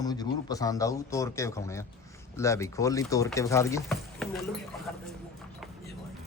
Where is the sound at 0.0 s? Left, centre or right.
Centre.